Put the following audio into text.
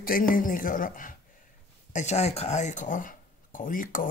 Teni nigala. Aisai kai ko. Ko iko.